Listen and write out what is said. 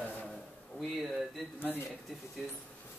We did many activities.